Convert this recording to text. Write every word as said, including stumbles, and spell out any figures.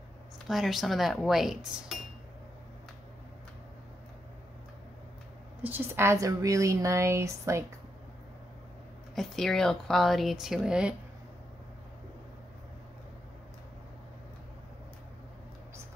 Splatter some of that white. This just adds a really nice, like, ethereal quality to it.